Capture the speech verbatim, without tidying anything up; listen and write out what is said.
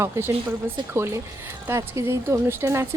Occasion পারপাসে খোলে। তো আজকে যেহেতু অনুষ্ঠান আছে।